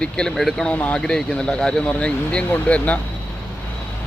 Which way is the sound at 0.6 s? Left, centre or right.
Left.